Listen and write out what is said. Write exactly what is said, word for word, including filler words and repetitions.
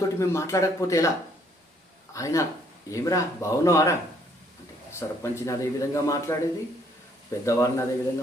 తోటి మేము మాట్లాడకపోతే ఎలా? ఆయన ఏమిరా బాగున్నావారా అంటే సర్పంచ్ని అదే విధంగా మాట్లాడేది, పెద్దవాళ్ళని అదే విధంగా.